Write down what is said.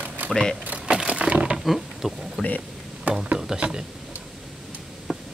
これ。ん？どこ？これ。あ、ほんと、出して。